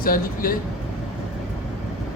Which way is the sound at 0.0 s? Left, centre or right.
Left.